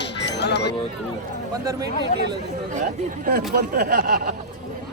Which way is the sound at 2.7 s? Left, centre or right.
Right.